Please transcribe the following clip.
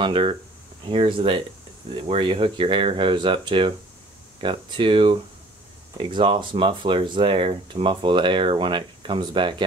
Here's where you hook your air hose up to. Got two exhaust mufflers there to muffle the air when it comes back.